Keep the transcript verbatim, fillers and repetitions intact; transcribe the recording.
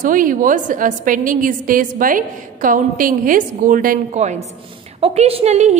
So he was uh, spending his days by counting his golden coins. Occasionally,